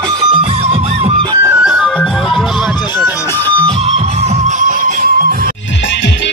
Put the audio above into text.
बहुत जोर नाचत हथिन।